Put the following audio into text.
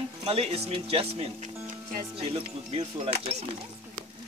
Mali is mean jasmine. Jasmine. She look beautiful like jasmine.